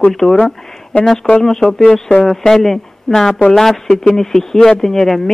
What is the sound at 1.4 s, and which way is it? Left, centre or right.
Speech, centre.